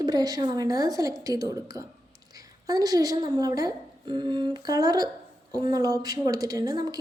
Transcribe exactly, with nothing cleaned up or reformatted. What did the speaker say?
ബ്രഷാണോ വേണ്ടത് അത് സെലക്ട് ചെയ്ത് കൊടുക്കുക. അതിനുശേഷം നമ്മളവിടെ കളറ് എന്നുള്ള ഓപ്ഷൻ കൊടുത്തിട്ടുണ്ട്. നമുക്ക്.